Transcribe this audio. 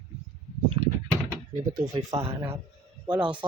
นี่ประตูไฟฟ้านะครับ ว่าเราซ่